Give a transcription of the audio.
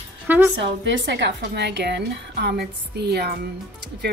So this I got from Megan. It's the